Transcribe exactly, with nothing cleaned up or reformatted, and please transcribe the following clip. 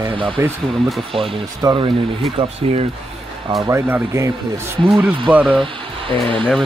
And uh, basically what I'm looking for is any stuttering, any hiccups here. Uh, right now the gameplay is smooth as butter and everything.